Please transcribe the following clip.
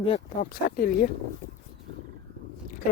બે પંપ છાંટી લઈએ.